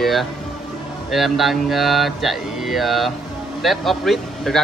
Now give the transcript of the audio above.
Em đang chạy test off-grid. Thực ra.